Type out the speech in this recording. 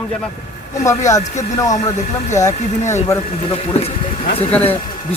এরকমভাবে আজকের দিনেও আমরা দেখলাম যে একই দিনে এবারে পুজোটা পড়েছে, সেখানে।